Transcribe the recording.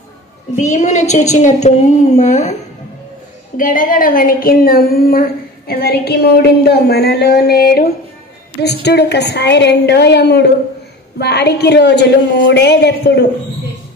భీమును చూచిన తుమ్మ గడగడ వణికిందమ్మ, ఎవరికి మూడిందో మనలో నేడు. దుష్టుడు కసాయి రెండో యముడు, వాడికి రోజులు మూడేదెప్పుడు.